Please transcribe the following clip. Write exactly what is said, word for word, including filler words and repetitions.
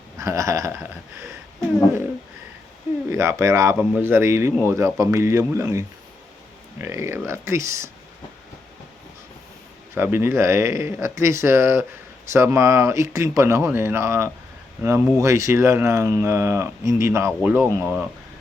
Pinapahirapan mo sa sarili mo, sa pamilya mo lang eh. Eh, at least, sabi nila, eh, at least uh, sa maikling panahon, eh, na, namuhay sila ng uh, hindi nakakulong. O,